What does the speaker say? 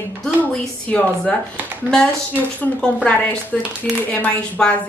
Deliciosa, mas eu costumo comprar esta que é mais básica.